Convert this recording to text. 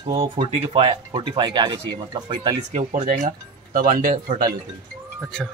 को 40 के 45 के आगे चाहिए, मतलब 45 के ऊपर जाएगा तब अंडे फर्टाइल होते हैं। अच्छा।